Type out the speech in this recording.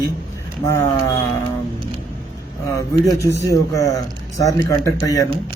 మా వీడియో చూసి ఒక సార్ని కాంటాక్ట్ అయ్యాను.